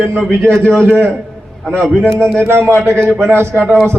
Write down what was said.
નો વિજય થયો છે અને અભિનંદન એટલા માટે કે જે બનાસકાંઠામાં.